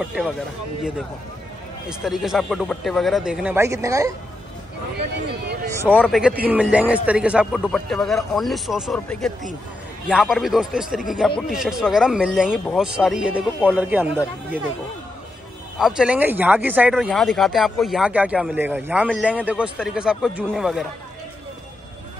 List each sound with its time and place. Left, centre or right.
0.0 s speech: centre
1.9 s speech: centre
5.7 s speech: centre
15.8 s speech: centre